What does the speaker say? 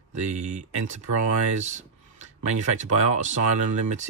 The Enterprise, manufactured by Artisulin Limited.